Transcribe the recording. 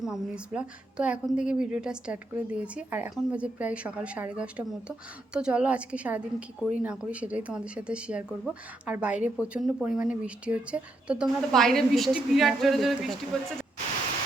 Mamuni's blog. তো এখন থেকে ভিডিওটা স্টার্ট করে দিয়েছি, আর এখন বাজে প্রায় সকাল 10:30 মতো। তো চলো আজকে সারাদিন কী করি না করি সেটাই তোমাদের সাথে শেয়ার করব। আর বাইরে প্রচণ্ড পরিমাণে বৃষ্টি হচ্ছে, তো তোমরা বাইরে বৃষ্টি, বিরাট জোরে জোরে বৃষ্টি পড়ছে।